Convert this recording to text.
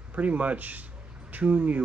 Pretty much tune you